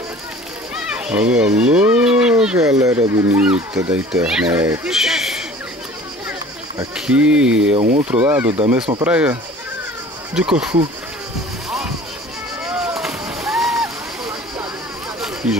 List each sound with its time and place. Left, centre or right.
0.9 s speech: centre
7.1 s speech: centre
7.7 s speech: right
8.0 s speech: centre
12.6 s boat: centre
15.1 s a sound: centre